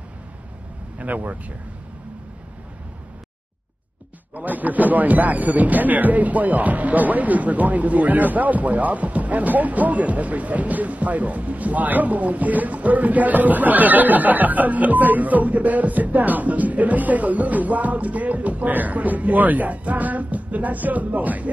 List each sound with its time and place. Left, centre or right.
0.9 s speech: right
4.5 s speech: right